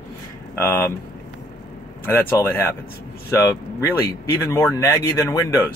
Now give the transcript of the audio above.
That's all that happens. So really, even more naggy than Windows.